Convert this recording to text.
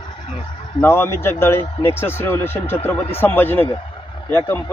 नाव Amit Jagdale, nexus revolution, Chhatrapati Sambhajinagar या company.